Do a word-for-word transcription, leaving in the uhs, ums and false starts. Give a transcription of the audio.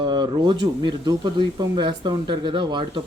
రోజు మీరు ధూపదీపం వేస్తూ ఉంటారు కదా, వాటితో.